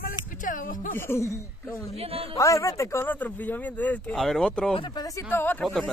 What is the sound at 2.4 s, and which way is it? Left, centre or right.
Speech, left.